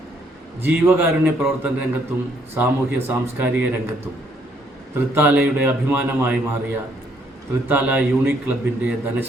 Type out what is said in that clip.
ജീവകാരുണ്യ പ്രവർത്തന രംഗത്തും സാമൂഹ്യ സാംസ്കാരിക രംഗത്തും തൃത്താലയുടെ അഭിമാനമായി മാറിയ തൃത്താല യൂണിക് ക്ലബിന്റെ.